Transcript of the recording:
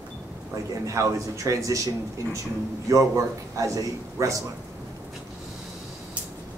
Like, and how is it transitioned into your work as a wrestler?